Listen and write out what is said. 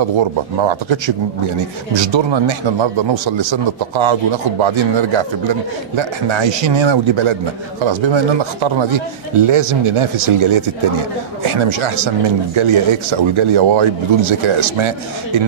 غربه. ما أعتقدش يعني مش دورنا ان إحنا النهارده نوصل لسن التقاعد وناخد بعضين نرجع في بلادنا، لا إحنا عايشين هنا ودي بلدنا خلاص. بما اننا اخترنا دي لازم ننافس الجاليات التانية. إحنا مش أحسن من الجالية X أو الجالية Y بدون ذكر أسماء.